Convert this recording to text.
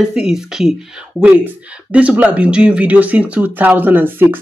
Is key. Wait, these people have been doing videos since 2006.